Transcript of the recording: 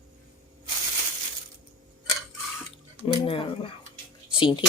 มะนาว สิ่งที่